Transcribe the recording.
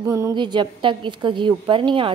भूनूंगी जब तक इसका घी ऊपर नहीं आ।